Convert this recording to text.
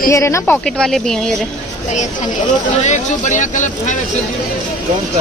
ये रहे ना पॉकेट वाले भी हैं, ये रहे। पर ये अच्छा नहीं। बढ़िया कलर।